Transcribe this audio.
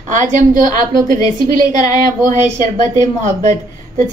आज हम जो आप लोग की रेसिपी लेकर आए हैं वो है शरबत मोहब्बत। तो।